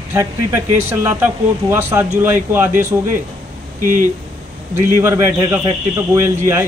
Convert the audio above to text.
Factory पे case चल रहा था, कोर्ट हुआ, 7 जुलाई को आदेश हो गए कि रिलीवर बैठेगा फैक्ट्री पे, गोयल जी आए।